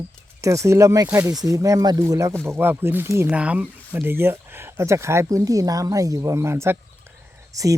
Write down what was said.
จะซื้อแล้วไม่ค่อยได้ซื้อแม่มาดูแล้วก็บอกว่าพื้นที่น้ำมันได้เยอะ เราจะขายพื้นที่น้ำให้อยู่ประมาณสัก